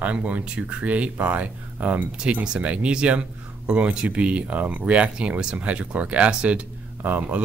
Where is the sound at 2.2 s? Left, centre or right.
Right.